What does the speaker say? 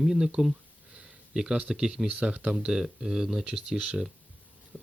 Мінником. Якраз в таких місцях, там, де найчастіше.